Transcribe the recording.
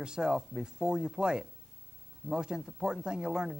Yourself before you play it. The most important thing you'll learn to